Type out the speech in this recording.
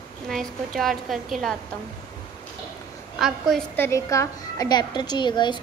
मैं इसको चार्ज करके लाता हूँ। आपको इस तरह का अडेप्टर चाहिएगा।